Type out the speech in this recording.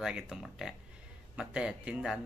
ಆಗಿತ್ತು ಮೊಟ್ಟೆ. ಮತ್ತು ತಿಂದಾದ.